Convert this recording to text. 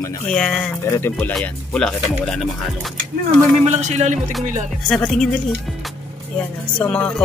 Ayan. Pero ito yung pula yan. Pula, kita mo, wala namang halong. May malaki sa ilalim, ito yung ilalim. Sa patingin dali. Ayan, oh. So mga